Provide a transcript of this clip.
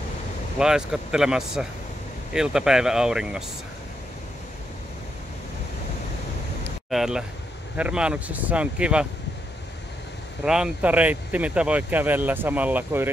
Laiskottelemassa iltapäiväauringossa. Täällä Hermanuksessa on kiva rantareitti, mitä voi kävellä samalla kun.